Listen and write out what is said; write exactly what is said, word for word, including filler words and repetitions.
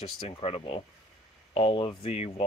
Just incredible. All of the